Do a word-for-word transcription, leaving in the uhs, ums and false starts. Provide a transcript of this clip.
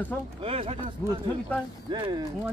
네, 잘 지냈습니다. 뭐 저기 딸? 네.